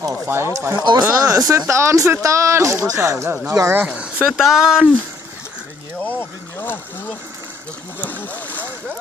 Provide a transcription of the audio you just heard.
Suiv dorn, suiv dorn. Suiv dorn.